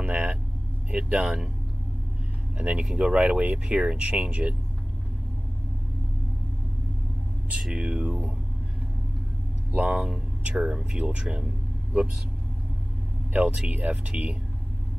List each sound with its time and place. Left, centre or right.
0.0 s vehicle: right
0.9 s speech: right
2.5 s speech: right
7.7 s speech: right
9.8 s speech: right
10.5 s speech: centre
13.3 s speech: right